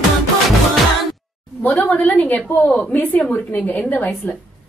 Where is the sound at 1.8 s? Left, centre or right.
Left.